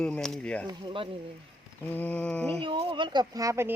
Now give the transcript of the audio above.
แม่นอีหลีอะ เห็นบ่นี่ นี่ มีอยู่ มันก็หาไปนี่